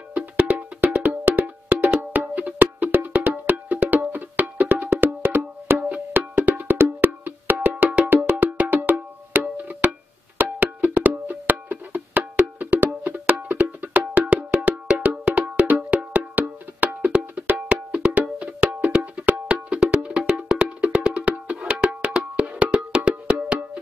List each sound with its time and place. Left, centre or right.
0.1 s wood block: right
2.1 s wood block: right
19.9 s music: right
22.1 s wood block: centre